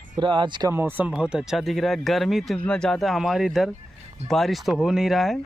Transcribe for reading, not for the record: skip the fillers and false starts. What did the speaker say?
पूरा आज का मौसम बहुत अच्छा दिख रहा है। गर्मी तो इतना ज़्यादा हमारे इधर, बारिश तो हो नहीं रहा है।